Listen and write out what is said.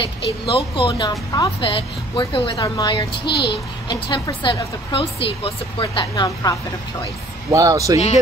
A local nonprofit working with our Meijer team, and 10% of the proceed will support that nonprofit of choice. Wow, so you get